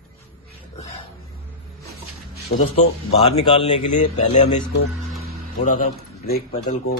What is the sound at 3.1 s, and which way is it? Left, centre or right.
Speech, centre.